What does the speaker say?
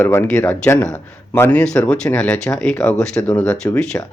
परवानगी राज्यांना माननीय सर्वोच्च न्यायालयाच्या 1 ऑगस्ट 2024च्या.